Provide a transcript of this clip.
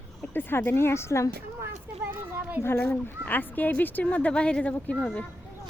একটু ছাদে নিয়ে আসলাম, ভালো লাগবে। আজকে এই বৃষ্টির মধ্যে বাইরে যাব কিভাবে?